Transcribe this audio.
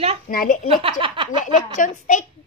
Na lechon steak.